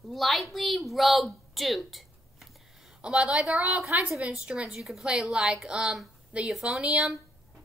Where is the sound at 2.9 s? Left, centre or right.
Centre.